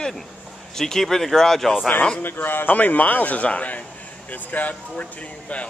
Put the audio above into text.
Kidding. So you keep it in the garage all the time. In the garage. How many miles is on it? It's got 14,000.